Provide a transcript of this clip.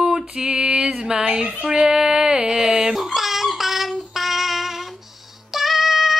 Cheese, my friend.